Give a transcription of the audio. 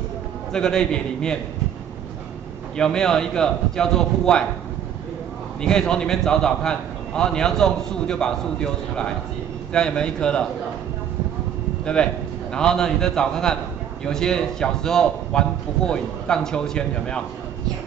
这个类别里面有没有一个叫做户外？你可以从里面找找看。然后你要种树就把树丢出来，这样有没有一棵了？对不对？然后呢，你再找看看，有些小时候玩不过瘾，荡秋千有没有？